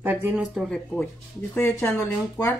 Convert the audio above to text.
Partir nuestro repollo. Yo estoy echándole un cuarto.